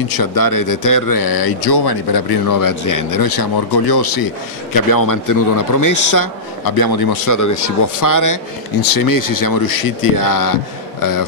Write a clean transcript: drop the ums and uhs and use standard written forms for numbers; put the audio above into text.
A dare le terre ai giovani per aprire nuove aziende. Noi siamo orgogliosi che abbiamo mantenuto una promessa, abbiamo dimostrato che si può fare, in 6 mesi siamo riusciti a